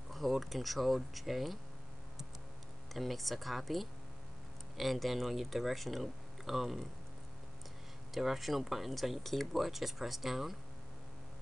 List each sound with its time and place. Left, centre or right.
0.1 s speech: centre
2.9 s speech: centre
8.1 s speech: centre